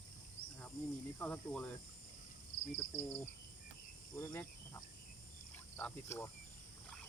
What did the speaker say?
นะครับไม่เข้าสักตัวเลย มีแต่ปู ตัวเล็กๆนะครับ ตามที่ตัว